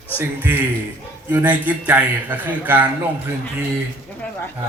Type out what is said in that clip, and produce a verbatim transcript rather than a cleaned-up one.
สิ่งที่อยู่ในจิตใจก็คือการลงพื้นที่